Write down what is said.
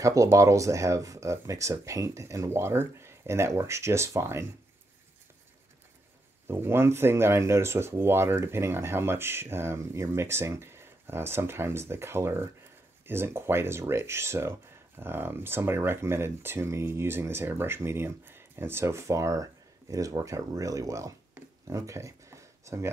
Couple of bottles that have a mix of paint and water, and that works just fine. The one thing that I've noticed with water, depending on how much you're mixing, sometimes the color isn't quite as rich. So somebody recommended to me using this airbrush medium, and so far it has worked out really well. Okay, so I've got